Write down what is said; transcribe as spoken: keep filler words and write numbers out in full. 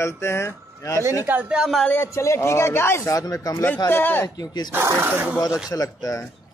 चलते हैं यहाँ से। चलिए निकलते हैं हमारे, चलिए ठीक है गाइस, साथ में कमला खा लेते हैं क्योंकि इसका टेस्ट हमको बहुत अच्छा लगता है।